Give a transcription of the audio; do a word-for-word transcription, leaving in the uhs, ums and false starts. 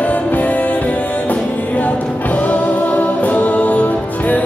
Jeremiah.